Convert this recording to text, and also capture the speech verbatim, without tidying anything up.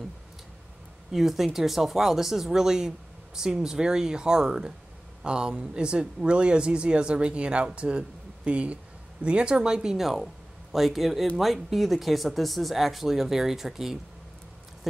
You think to yourself, wow, this is really seems very hard. Um, is it really as easy as they're making it out to be? The answer might be no. Like, it, it might be the case that this is actually a very tricky thing.